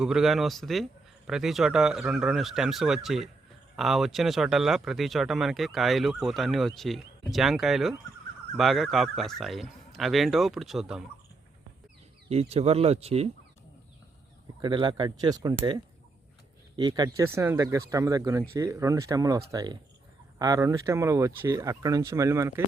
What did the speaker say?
గుబురుగాను వస్తుంది. ప్రతి చోట రెండు రెండు స్టెమ్స్ వచ్చి ఆ వచ్చిన చోటల్లా ప్రతి చోట మనకి కాయలు పూత అన్నీ వచ్చి జాంకాయలు బాగా కాపు కాస్తాయి. అవేంటో ఇప్పుడు చూద్దాము. ఈ చివర్లో వచ్చి ఇక్కడ ఇలా కట్ చేసుకుంటే ఈ కట్ చేసిన దగ్గర స్టెమ్ దగ్గర నుంచి రెండు స్టెమ్లు వస్తాయి. ఆ రెండు స్టెమ్లు వచ్చి అక్కడ నుంచి మళ్ళీ మనకి.